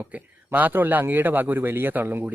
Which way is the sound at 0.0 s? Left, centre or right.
Right.